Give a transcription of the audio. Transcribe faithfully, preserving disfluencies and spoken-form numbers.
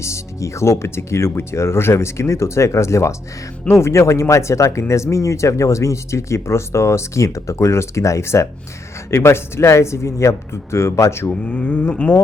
Такий хлопець, який любить рожеві скіни, то це якраз для вас. Ну, в нього анімація атаки не змінюється, в нього змінюється тільки просто скін, тобто кольор скіна і все. Як бачите, стріляється він, я тут е, бачу мо.